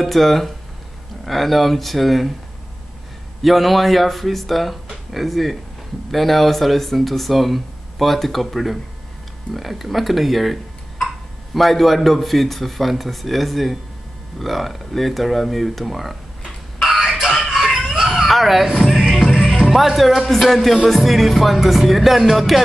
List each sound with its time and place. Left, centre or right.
0.0 s speech: centre
3.4 s speech: centre
17.5 s a sound: centre
19.0 s music: centre
19.7 s speech: centre
20.2 s speech: centre